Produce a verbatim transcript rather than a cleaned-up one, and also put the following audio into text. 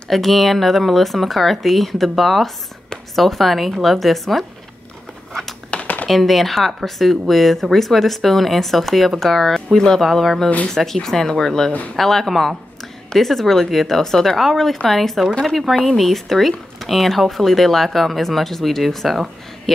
Again, another Melissa McCarthy, The Boss. So funny. Love this one. And then Hot Pursuit with Reese Witherspoon and Sofia Vergara. We love all of our movies. I keep saying the word love. I like them all. This is really good though. So they're all really funny. So we're gonna be bringing these three, and hopefully they like them as much as we do. So yeah.